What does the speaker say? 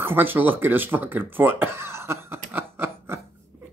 Wants to look at his fucking foot.